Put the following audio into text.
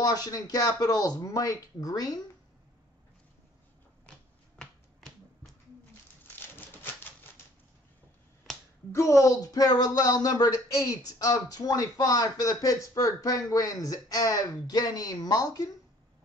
Washington Capitals, Mike Green. Gold parallel numbered 8 of 25 for the Pittsburgh Penguins, Evgeni Malkin.